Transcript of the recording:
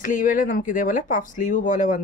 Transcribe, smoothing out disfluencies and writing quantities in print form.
സ്ലീവിൽ നമുക്ക് ഇതേപോലെ puff sleeve പോലെ വന്ന്.